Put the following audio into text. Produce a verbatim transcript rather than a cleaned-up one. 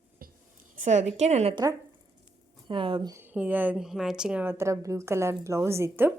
So ಅದಕ್ಕೆ ನನ್ನ ಹತ್ರ ಈಗ ಮ್ಯಾಚಿಂಗ್ ಆಗೋ ಥರ blue colour blouse ಇತ್ತು.